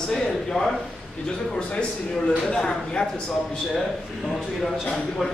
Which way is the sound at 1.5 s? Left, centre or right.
Left.